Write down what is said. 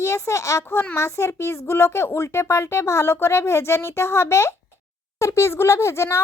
গিয়েছে। এখন মাছের পিসগুলোকে উল্টে পাল্টে ভালো করে ভেজে নিতে হবে। মাছের পিসগুলো ভেজে নেওয়া।